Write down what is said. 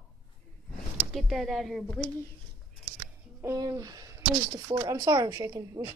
Get that out here, boy. And here's the fork. I'm sorry I'm shaking.